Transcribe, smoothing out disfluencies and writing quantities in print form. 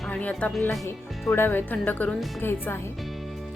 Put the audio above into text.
आणि आता आपल्याला हे थोडा वेळ थंड करून घ्यायचं आहे.